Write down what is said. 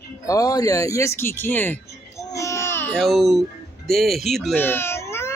Olha, e esse aqui, quem é? É o The Riddler.